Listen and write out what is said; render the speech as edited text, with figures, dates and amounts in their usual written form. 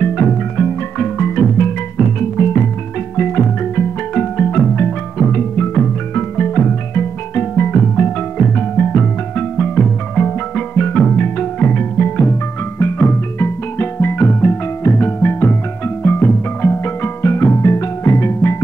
(no speech)